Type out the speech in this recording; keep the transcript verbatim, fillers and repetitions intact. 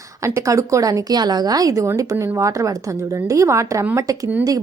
అంటే కడుక్కోవడానికి అలాగా. ఇదిగోండి, ఇప్పుడు నేను వాటర్ పడతాను చూడండి. వాటర్ ఎమ్మట కిందికి.